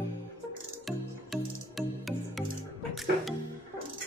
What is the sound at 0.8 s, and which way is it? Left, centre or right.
Music, centre.